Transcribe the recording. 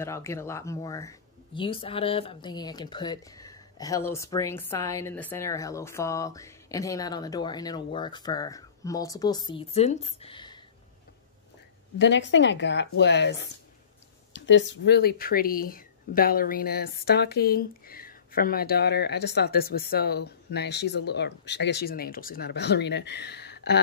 That I'll get a lot more use out of. I'm thinking I can put a Hello Spring sign in the center, or Hello Fall, and hang that on the door, and it'll work for multiple seasons. The next thing I got was this really pretty ballerina stocking from my daughter. I just thought this was so nice. She's a little, I guess she's an angel. She's not a ballerina.